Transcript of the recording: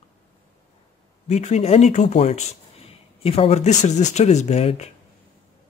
Between any 2 points, if our this resistor is bad,